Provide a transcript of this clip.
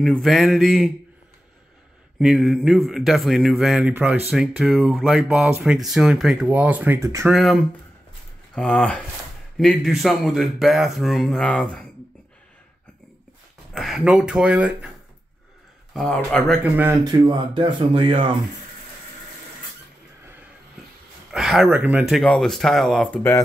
New vanity. Need a new, definitely a new vanity, probably sink too. Light bulbs, paint the ceiling, paint the walls, paint the trim. You need to do something with the bathroom. No toilet. I recommend to definitely, I recommend take all this tile off the bathroom.